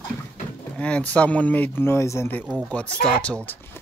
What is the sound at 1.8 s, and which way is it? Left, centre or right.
Speech, left.